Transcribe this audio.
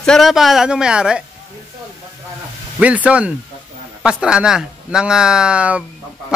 Sir, ano pangalan? Anong may-ari? Wilson Pastrana. Wilson Pastrana ng